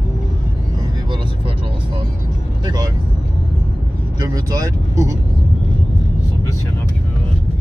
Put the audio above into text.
Irgendwie war das die falsche Ausfahrt. Egal. Wir haben hier Zeit. So ein bisschen habe ich mir.